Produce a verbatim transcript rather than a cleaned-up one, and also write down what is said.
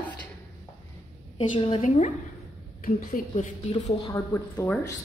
Is your living room, complete with beautiful hardwood floors.